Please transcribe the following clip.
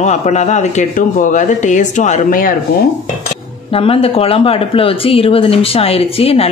அப்போனா தான் அது கெட்டும் போகாது, டேஸ்ட்டும் அருமையாக இருக்கும். நம்ம இந்த குழம்பு அடுப்பில் வச்சு 20 நிமிஷம் ஆயிடுச்சு.